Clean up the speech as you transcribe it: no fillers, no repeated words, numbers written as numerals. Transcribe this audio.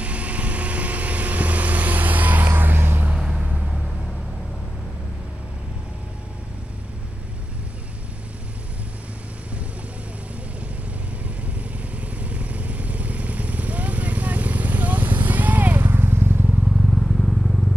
Oh my gosh, it's so big!